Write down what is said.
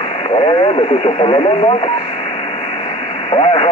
Ouais, bah t'es sur pas la même, hein. Ouais,